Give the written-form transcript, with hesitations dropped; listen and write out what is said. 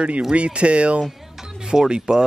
30 retail, 40 bucks.